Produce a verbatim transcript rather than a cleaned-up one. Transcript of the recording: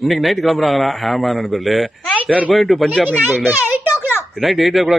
இன்னைக்கு நைட் கிளம்புறாங்களா? ஆமா நண்பர்களே, they are going to Punjab நண்பர்களே. Eight o'clock. Night eight o'clock.